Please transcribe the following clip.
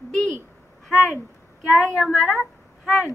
D, hand. क्या है ये हमारा? हैंड।